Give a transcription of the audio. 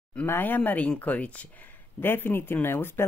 Maja Marinković definitivno je uspela.